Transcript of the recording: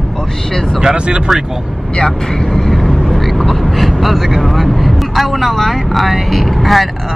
Oh, shizzle. Gotta see the prequel. Yeah. Prequel. That was a good one. I will not lie, I had a